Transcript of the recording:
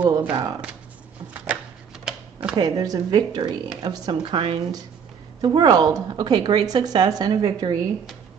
About? Okay, there's a victory of some kind. The World. Okay, great success and a victory.